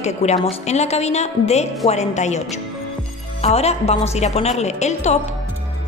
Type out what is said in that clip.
Que curamos en la cabina de 48. Ahora vamos a ir a ponerle el top.